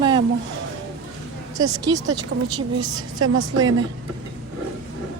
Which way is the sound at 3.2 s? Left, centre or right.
Right.